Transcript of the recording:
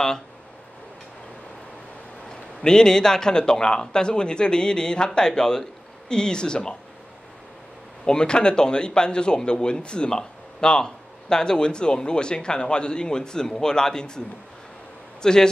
吗？0101大家看得懂啦，但是问题这个0101它代表的意义是什么？我们看得懂的，一般就是我们的文字嘛。啊，当然这文字我们如果先看的话，就是英文字母或拉丁字母，这些。